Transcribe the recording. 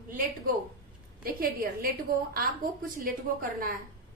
Let go, देखिए dear, let go, आपको कुछ let go करना है।